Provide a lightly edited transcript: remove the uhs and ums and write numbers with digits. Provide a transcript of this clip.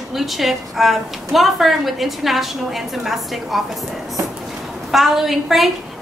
Blue chip law firm with international and domestic offices. Following Frank